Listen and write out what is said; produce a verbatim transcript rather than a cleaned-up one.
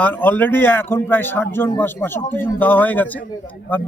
আর already এখন প্রায় ষাট জন বা বাষট্টি জন দেওয়া হয়ে গেছে। বাদ।